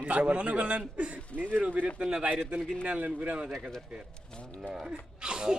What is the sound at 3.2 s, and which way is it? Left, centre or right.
Speech, right.